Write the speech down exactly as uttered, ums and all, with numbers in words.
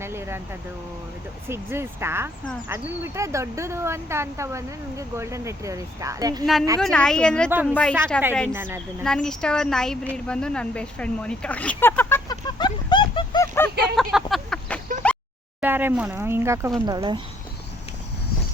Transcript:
ಇರೋಂಥದ್ದು ಇದು ಸಿಡ್ಜು ಇಷ್ಟ. ಹಾ. ಅದನ್ನ ಬಿಟ್ರೆ ದೊಡ್ಡದು ಅಂತ ಅಂತ ಬಂದ್ರೆ ನನ್ಗೆ ಗೋಲ್ಡನ್ ರಿಟ್ರೀವರ್ ಇಷ್ಟ. ನನಗೂ ನಾಯಿ ಅಂದ್ರೆ ತುಂಬಾ ಇಷ್ಟ ಫ್ರೆಂಡ್ಸ್. ನಾನು ಅದನ್ನ. ನನ್ಗೆ ಇಷ್ಟವಾದ ನಾಯಿ ಬ್ರೀಡ್ ಬಂದು ನನ್ನ ಬೆಸ್ಟ್ ಫ್ರೆಂಡ್ ಮೋನಿಕಾ. ಯಾರೇ ಮೋನು ಹಿಂಗಾಕ ಬಂದವಳೆ.